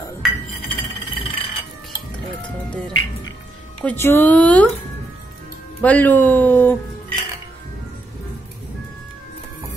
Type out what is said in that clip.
थोड़ा थोड़ा देर। कुचू बल्लू।